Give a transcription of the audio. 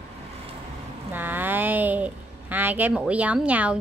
Đấy, hai cái mũi giống nhau.